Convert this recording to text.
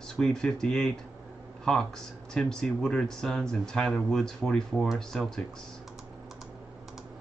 Swede 58, Hawks, Tim C. Woodard, Suns, and Tyler Woods 44, Celtics.